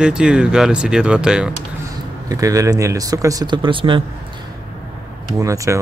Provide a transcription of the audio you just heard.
Gali sėdėt va taip. Tai kai velenėlis sukasi, ta prasme, būna čia.